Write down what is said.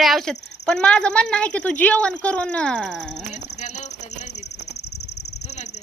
औषध. पण माझं म्हणणं आहे की तू जेवण करून. लवकर लगेच. तुला.